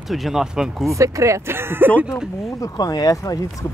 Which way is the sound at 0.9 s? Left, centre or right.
Right.